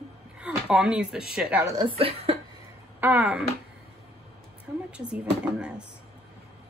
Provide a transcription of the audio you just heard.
Oh, I'm gonna use the shit out of this. How much is even in this?